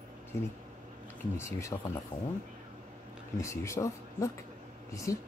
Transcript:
Teeny, can you see yourself on the phone? Can you see yourself? Look. Do you see?